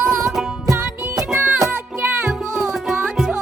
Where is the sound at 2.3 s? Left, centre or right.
Centre.